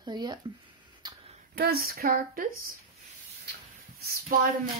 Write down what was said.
So yeah, those characters. Spider-Man.